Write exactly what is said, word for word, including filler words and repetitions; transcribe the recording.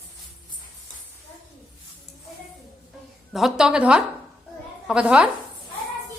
ধর তো ওকে, ধর ওকে, ধর।